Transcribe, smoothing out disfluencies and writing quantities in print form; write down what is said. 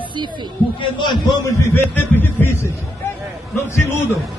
Recife. Porque nós vamos viver tempos difíceis. Não se iludam.